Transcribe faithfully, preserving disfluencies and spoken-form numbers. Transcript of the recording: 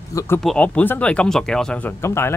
佢佢本我本身都係金屬嘅，我相信。咁但係咧。